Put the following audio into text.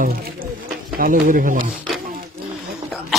কালো করে ফেলাম।